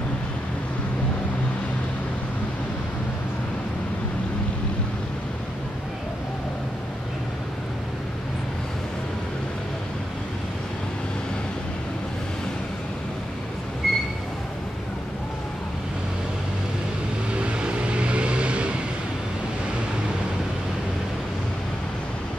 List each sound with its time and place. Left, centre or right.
13.8 s train: centre
17.4 s music: right